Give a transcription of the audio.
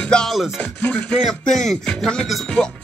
Dollars, do the damn thing. Y'all niggas fuck.